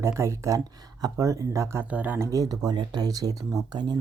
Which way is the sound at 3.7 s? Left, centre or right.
Right.